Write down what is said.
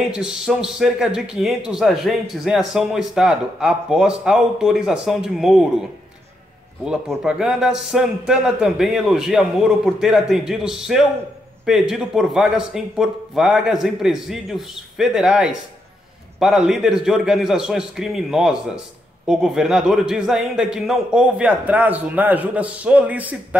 São cerca de 500 agentes em ação no estado, após a autorização de Moro. Pula propaganda. Santana também elogia Moro por ter atendido seu pedido por vagas em presídios federais para líderes de organizações criminosas. O governador diz ainda que não houve atraso na ajuda solicitada.